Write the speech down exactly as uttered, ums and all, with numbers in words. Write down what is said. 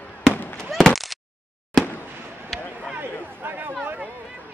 I got one.